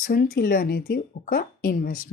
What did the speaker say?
సొంత ఇల్లు అనేది ఒక ఇన్వెస్ట్మెంట్.